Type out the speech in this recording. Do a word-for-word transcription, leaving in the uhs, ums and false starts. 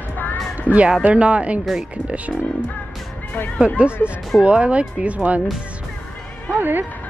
Yeah, they're not in great condition. Like, but this is cool. I like these ones. Oh, this.